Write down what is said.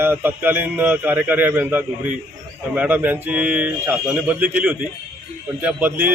तत्कालीन कार्यकारी अभियंता घुगरी मॅडम यांची शासनाने बदली केली होती, पण त्या बदली.